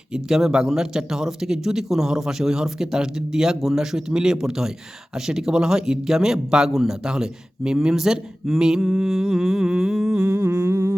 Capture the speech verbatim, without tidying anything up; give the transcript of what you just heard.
ঈদগামে বাগুন্নার চারটা হরফ থেকে যদি কোনো হরফ আসে, ওই হরফকে তাসদিদ দিয়া গুন্নার সহিত মিলিয়ে পড়তে হয়, আর সেটিকে বলা হয় ঈদগামে বাগুন্না। তাহলে মিম মিমজের মিম।